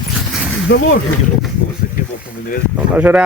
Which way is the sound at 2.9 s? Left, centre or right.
Centre.